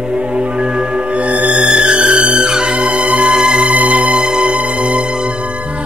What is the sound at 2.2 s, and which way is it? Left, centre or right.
Music, right.